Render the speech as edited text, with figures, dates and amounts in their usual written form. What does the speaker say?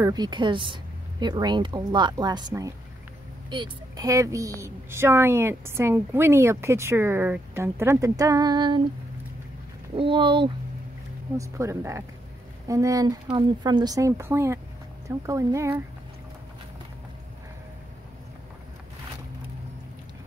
Because it rained a lot last night. It's heavy, giant sanguinea pitcher. Dun dun dun dun dun. Whoa. Let's put him back. And then from the same plant, don't go in there.